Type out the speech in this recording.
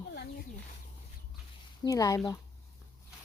มีหลายบ่